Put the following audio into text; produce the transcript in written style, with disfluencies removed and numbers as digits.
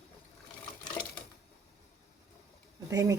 आता हे.